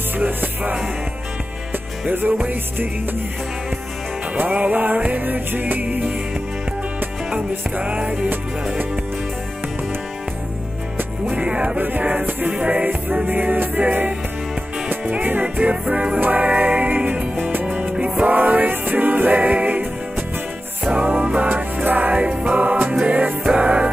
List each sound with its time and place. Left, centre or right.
0.2 s music: right
2.0 s music: right
4.4 s music: right
7.8 s music: right
11.3 s music: right
12.0 s music: right
12.5 s music: right
13.1 s music: right
17.7 s music: right
20.8 s music: right
22.1 s music: right